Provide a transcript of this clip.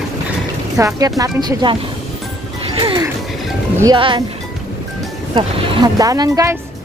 So, akyat natin siya dyan. Yan. So, hagdanan guys.